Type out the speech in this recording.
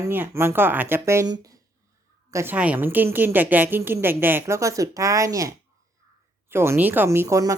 เนี่ยมันก็อาจจะเป็น ก็ใช่อะมันกินกินแดกแดกกินกินแดกแดกแล้วก็สุดท้ายเนี่ย ช่วงนี้ก็มีคนมา